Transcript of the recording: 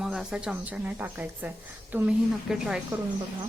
मग असा चमच्याने टाकायचं आहे. तुम्हीही नक्की ट्राय करून बघा.